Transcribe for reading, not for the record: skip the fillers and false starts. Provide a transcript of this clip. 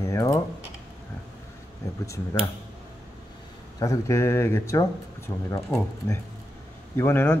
네, 붙입니다. 자석이 되겠죠? 붙여봅니다. 오, 네. 이번에는.